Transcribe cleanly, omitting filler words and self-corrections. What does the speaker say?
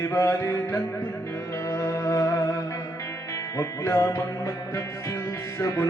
Bali ng pula, huwag lamang magtaksil sa.